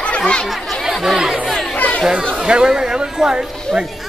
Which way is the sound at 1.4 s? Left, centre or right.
Centre.